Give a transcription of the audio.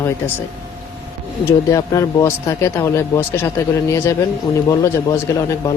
হইতেছে। যদি আপনার বস থাকে তাহলে বসকে সাথে করে নিয়ে যাবেন। উনি বললো যে বস গেলে অনেক ভালো।